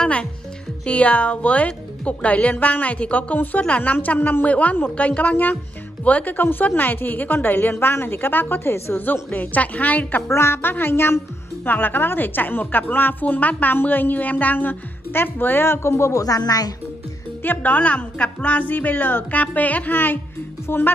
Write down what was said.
Này thì với cục đẩy liền vang này thì có công suất là 550W một kênh các bác nhá. Với cái công suất này thì cái con đẩy liền vang này thì các bác có thể sử dụng để chạy hai cặp loa bass 25, hoặc là các bác có thể chạy một cặp loa full bass 30 như em đang test với combo bộ dàn này. Tiếp đó là một cặp loa JBL KPS2 full bass.